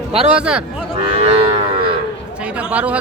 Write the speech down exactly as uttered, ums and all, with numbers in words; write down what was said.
বারো হাজার। আচ্ছা, এটা বারো।